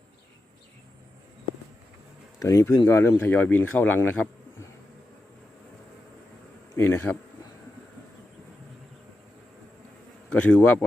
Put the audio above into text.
ตอนนี้ผึ้งก็เริ่มทยอยบินเข้ารังนะครับ นี่นะครับ ก็ถือว่าปลอด